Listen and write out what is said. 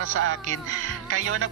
Sa akin. Kayo.